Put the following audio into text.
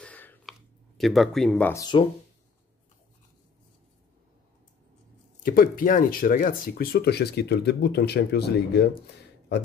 Che va qui in basso. Che poi Pjanic, ragazzi, qui sotto c'è scritto il debutto in Champions League.